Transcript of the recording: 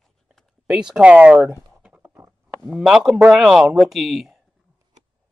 Base card, Malcolm Brown, rookie.